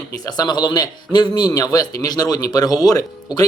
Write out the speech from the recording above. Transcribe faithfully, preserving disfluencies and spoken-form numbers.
А саме головне, невміння вести міжнародні переговори.